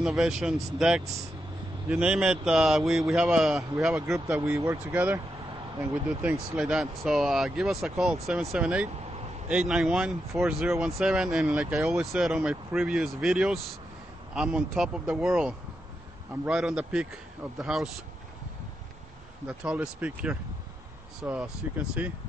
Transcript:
Renovations, decks, you name it. We have a group that we work together and we do things like that. So give us a call, 778-891-4017. And like I always said on my previous videos, I'm on top of the world. I'm right on the peak of the house, the tallest peak here. So as you can see,